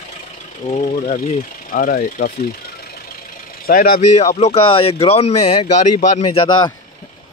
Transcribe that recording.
और अभी आ रहा है काफ़ी। शायद अभी आप लोग का ये ग्राउंड में है, गाड़ी बाद में ज़्यादा।